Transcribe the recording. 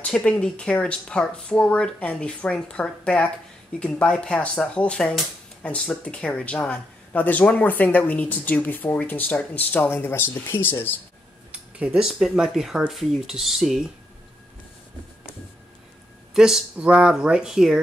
Tipping the carriage part forward and the frame part back, you can bypass that whole thing and slip the carriage on. Now there's one more thing that we need to do before we can start installing the rest of the pieces. Okay, this bit might be hard for you to see. This rod right here